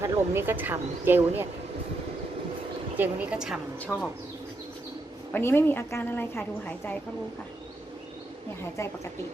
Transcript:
พัดลมนี่ก็ฉ่ำเจลเนี่ย เจลนี่ก็ฉ่ำชอบ วันนี้ไม่มีอาการอะไรค่ะ ดูหายใจก็รู้ค่ะ เนี่ยหายใจปกติ